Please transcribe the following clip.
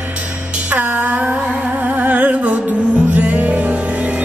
Albo dłużej.